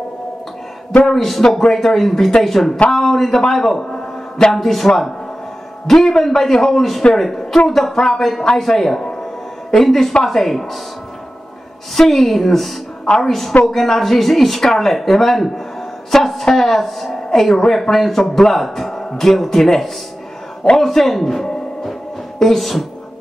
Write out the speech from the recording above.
There is no greater invitation found in the Bible than this one, given by the Holy Spirit through the prophet Isaiah. In this passage, sins are spoken as scarlet. Amen. Such as a reference of blood, guiltiness. All sin is